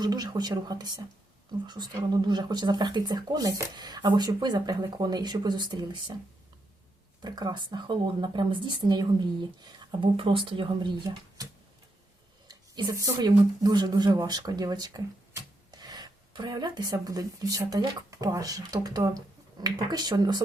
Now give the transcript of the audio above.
Дуже хоче рухатися у вашу сторону, дуже хоче запрягти цих коней, або щоб ви запрягли коней і щоб ви зустрілися. Прекрасна, холодна, прямо здійснення його мрії, або просто його мрія. І за цього йому дуже-дуже важко, дівчатки. Проявлятися буде, дівчата, як паж. Тобто, поки що.